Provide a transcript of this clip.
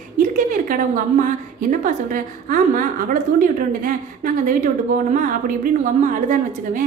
இருக்கவே இருக்காடா உங்கள் அம்மா. என்னப்பா சொல்கிற? ஆமாம், அவளை தூண்டி விட்டுற வேண்டியதேன், நாங்கள் அந்த வீட்டை விட்டு போகணுமா அப்படி இப்படின்னு உங்கள் அம்மா அழுதான்னு வச்சுக்கவேன்.